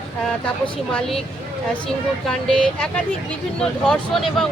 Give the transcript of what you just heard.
তাপসী মালিক, সিঙ্গুর কাণ্ডে একাধিক বিভিন্ন ধর্ষণ এবং